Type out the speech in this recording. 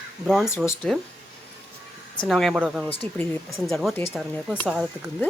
Prawns roast, சின்ன வெங்காயம் போட்டு ரோஸ்ட்டு இப்படி செஞ்சாலும் டேஸ்ட் அருமையாக இருக்கும். சாதத்துக்கு வந்து.